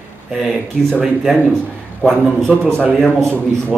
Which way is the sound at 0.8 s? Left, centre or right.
Centre.